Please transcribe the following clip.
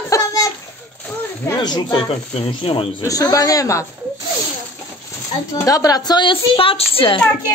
Nie rzucaj tak tym, już nie ma nic więcej. Już chyba nie ma. Dobra, co jest w paczce?